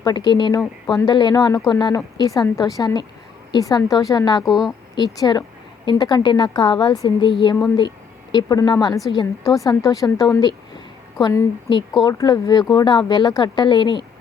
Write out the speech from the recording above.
ఇప్పటికీ నేను పొందలేను అనుకున్నాను ఈ సంతోషాన్ని. ఈ సంతోషం నాకు ఇచ్చారు. ఇంతకంటే నాకు కావాల్సింది ఏముంది? ఇప్పుడు నా మనసు ఎంతో సంతోషంతో ఉంది. కొన్ని కోట్లు కూడా వెల కట్టలేని.